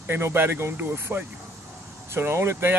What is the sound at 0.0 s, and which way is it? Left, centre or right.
Speech, right.